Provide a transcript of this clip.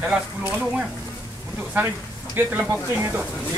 Dalam 10 relung kan untuk sehari. Dia terlampau kering tu.